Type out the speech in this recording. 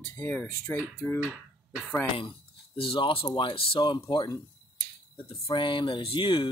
Tear straight through the frame. This is also why it's so important that the frame that is used.